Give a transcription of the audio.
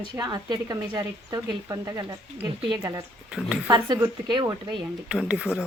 మంచిగా అత్యధిక మెజారిటీతో గెలిపియగలరు. పర్సు గుర్తుకే ఓటు వేయండి. 24.